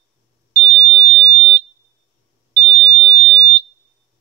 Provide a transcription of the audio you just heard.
(no speech)